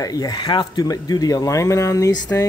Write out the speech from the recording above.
You have to do the alignment on these things.